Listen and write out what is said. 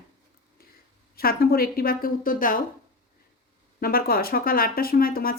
7 নম্বর, একটি বাক্যে উত্তর দাও। নম্বর ক, সকাল 8টার সময় তোমার